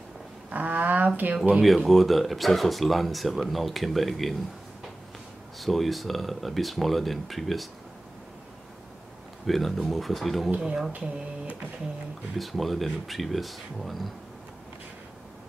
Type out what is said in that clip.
Ah, okay. 1 week ago, the abscess was lance, but now came back again. So it's a bit smaller than previous. Wait, no, don't move first. You don't move. Okay. A bit smaller than the previous one.